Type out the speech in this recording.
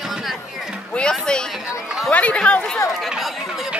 We'll see. Do I need to hold this up?